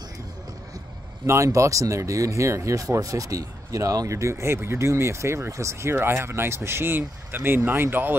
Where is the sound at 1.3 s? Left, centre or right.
Right.